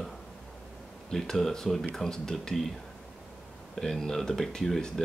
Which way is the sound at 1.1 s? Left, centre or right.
Centre.